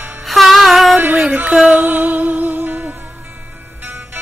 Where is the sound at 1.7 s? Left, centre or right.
Right.